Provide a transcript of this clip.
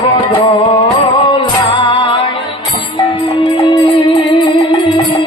দোলায়।